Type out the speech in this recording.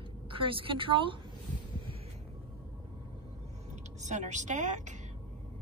Cruise control, center stack.